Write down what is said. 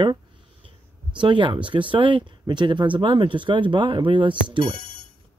So yeah, let's get started. Make sure to find the bottom and subscribe to bottom, and let's do it.